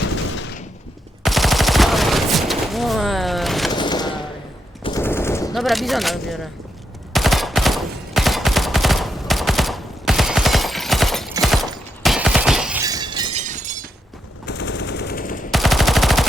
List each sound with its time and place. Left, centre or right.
1.2 s machine gun: centre
3.7 s gunshot: centre
4.8 s machine gun: centre
7.1 s fusillade: centre
12.0 s shatter: centre; by 13.8 s right
14.4 s machine gun: left
15.4 s machine gun: centre